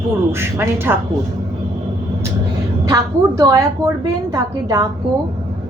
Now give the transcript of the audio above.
পুরুষ মানে ঠাকুর। ঠাকুর দয়া করবেন, তাকে ডাকো।